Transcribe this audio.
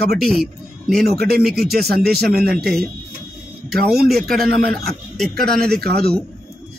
కాబట్టి నేను ఒకటే మీకు ఇచ్చే సందేశం ఏంటంటే, గ్రౌండ్ ఎక్కడనేది కాదు.